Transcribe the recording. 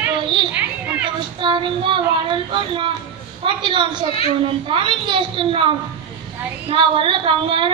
పోయి అంత విస్తారంగా వానలు పడిన మట్టిలోని శత్రువునంతా మింగేస్తున్నాను. నా వల్ల బంగారం.